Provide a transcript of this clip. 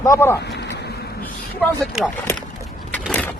나봐라. 이 씨발 새끼가.